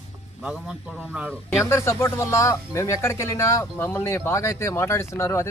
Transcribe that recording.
భగవంతుడు ఉన్నాడు. మీ అందరి సపోర్ట్ వల్ల మేము ఎక్కడికి వెళ్ళినా మమ్మల్ని బాగా అయితే మాట్లాడిస్తున్నారు. అదే.